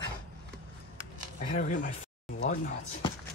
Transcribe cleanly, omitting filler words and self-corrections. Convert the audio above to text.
I got to go get my lug nuts.